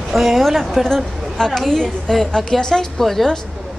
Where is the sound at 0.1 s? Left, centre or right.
Centre.